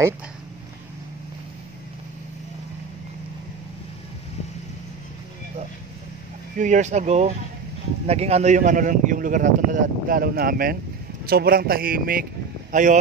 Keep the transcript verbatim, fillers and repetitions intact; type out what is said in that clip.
Right? A few years ago, naging ano yung ano yung lugar na ito, nadalaw namin. Sobrang tahimik. Ayun.